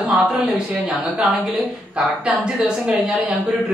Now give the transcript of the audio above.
മാത്രമല്ല വിഷയം, ഞങ്ങൾക്കാണെങ്കിൽ കറക്റ്റ് 5 ദിവസം കഴിഞ്ഞാൽ ഞങ്ങൾക്കൊരു